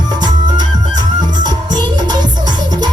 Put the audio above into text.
എനിക്ക്.